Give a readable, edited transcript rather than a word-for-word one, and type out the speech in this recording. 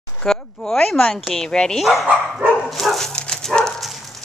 Good boy, monkey. Ready?